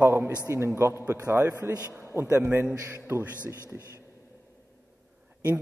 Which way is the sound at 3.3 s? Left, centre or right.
Left.